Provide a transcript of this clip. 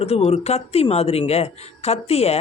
ஒரு கத்தி மாதிரிங்க. கத்தியை.